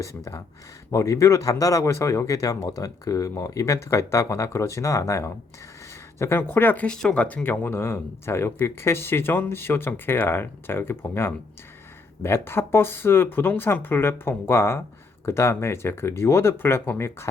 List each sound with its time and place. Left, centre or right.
0.9 s speech: left
6.8 s speech: centre; by 17.2 s left